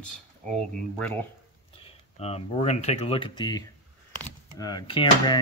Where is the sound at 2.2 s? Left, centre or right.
Left.